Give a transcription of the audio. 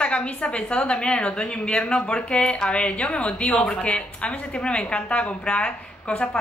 Esta camisa pensando también en el otoño-invierno porque, a ver, yo me motivo porque a mí en septiembre me encanta comprar cosas para